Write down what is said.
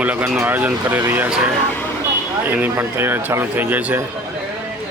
લગ્નનું આયોજન કરી રહ્યા છે, એની પણ તૈયારી ચાલુ થઈ ગઈ છે.